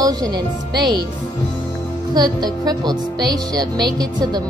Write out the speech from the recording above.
In space. Could the crippled spaceship make it to the